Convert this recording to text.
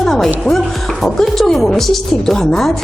튀어나와 있고요. 끝쪽에 보면 CCTV도 하나.